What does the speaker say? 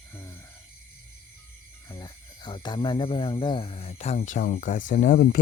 นั่นล่ะ เอาตามนั้นเด้อพี่น้องเด้อ ทางช่องก็เสนอเป็นเพียง